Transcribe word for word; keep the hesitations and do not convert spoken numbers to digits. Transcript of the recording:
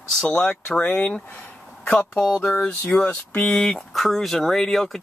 Select terrain, cup holders, U S B, cruise and radio control.